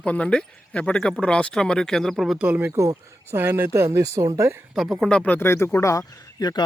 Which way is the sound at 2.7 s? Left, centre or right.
Right.